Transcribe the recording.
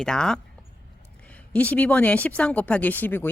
22번에 13 곱하기 10이고요.